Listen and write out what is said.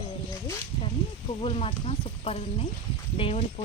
లేదు కానీ పువ్వులు మాత్రం సూపర్గా ఉన్నాయి. దేవుని.